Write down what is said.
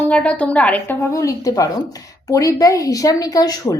সংজ্ঞাটা তোমরা আরেকটা ভাবেও লিখতে পারো। পরিব্যয় হিসাব নিকাশ হল।